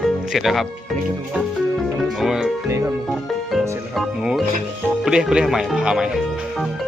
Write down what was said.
เสร็จแล้วครับ นี่คือดูครับ หนู นี่ครับเสร็จแล้วครับ หนูเรียกใหม่พาใหม่